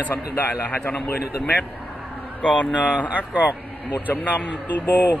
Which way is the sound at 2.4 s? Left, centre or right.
Left.